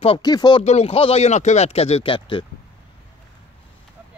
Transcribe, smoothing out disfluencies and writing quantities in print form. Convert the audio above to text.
Kifordulunk, haza jön a következő kettő.